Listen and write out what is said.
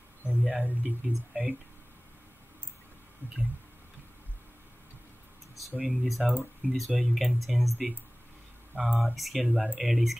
Maybe I will decrease height. Okay, so in this way you can change the scale bar, add.